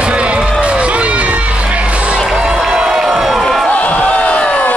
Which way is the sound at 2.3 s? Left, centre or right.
Centre.